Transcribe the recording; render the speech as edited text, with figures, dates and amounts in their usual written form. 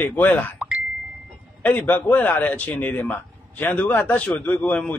ကွဲလာတယ်။အဲ့ဒီဘက်ကွဲလာတဲ့အခြေအနေတွေမှာ ရန်သူကတက်ရှူသွေးကွဲမှု